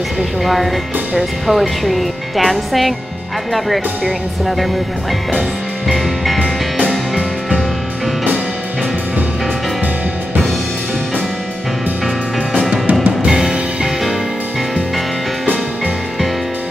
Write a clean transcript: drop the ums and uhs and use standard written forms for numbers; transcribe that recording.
Visual art, there's poetry, dancing. I've never experienced another movement like this.